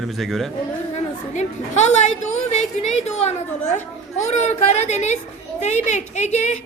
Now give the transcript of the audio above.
Göre. Olur, hemen söyleyeyim. Halay Doğu ve Güneydoğu Anadolu. Horon Karadeniz, Zeybek Ege,